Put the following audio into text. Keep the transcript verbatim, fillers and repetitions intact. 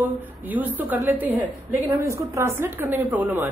Use तो कर लेते हैं, लेकिन हमें इसको ट्रांसलेट करने में प्रॉब्लम आ।